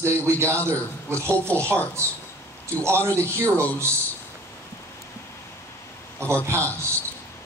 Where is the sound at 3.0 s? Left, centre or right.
Left.